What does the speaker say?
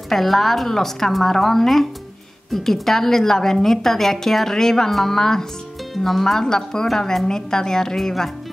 Pelar los camarones y quitarles la venita de aquí arriba nomás, nomás la pura venita de arriba.